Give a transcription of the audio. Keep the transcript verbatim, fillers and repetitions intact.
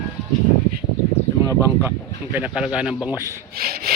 Yung mga bangka, ang kinakarga ng bangos.